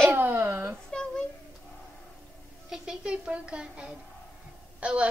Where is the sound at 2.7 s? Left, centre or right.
Centre.